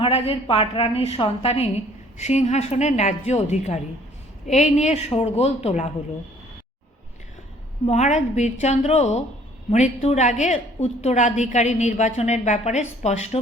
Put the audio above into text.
মহারাজের পাটরানীর সন্তানই সিংহাসনের ন্যায্য অধিকারী। এই নিয়ে শোরগোল তোলা হলো। মহারাজ বীরচন্দ্রও মৃত্যুর আগে উত্তরাধিকারী নির্বাচনের ব্যাপারে স্পষ্ট।